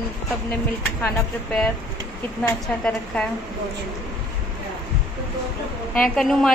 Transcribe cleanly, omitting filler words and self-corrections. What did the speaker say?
सबने मिलकर खाना प्रिपेयर कितना अच्छा कर रखा है। कन्नू।